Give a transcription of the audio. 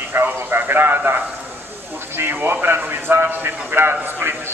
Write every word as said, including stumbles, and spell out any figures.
Ovoga grada, uz čiju obranu i zaštitu grad Split.